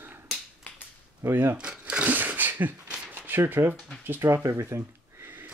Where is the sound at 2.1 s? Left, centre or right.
Right.